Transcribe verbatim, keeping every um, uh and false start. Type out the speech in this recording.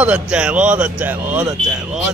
अच्छा है, बहुत अच्छा है, बहुत अच्छा है, बहुत।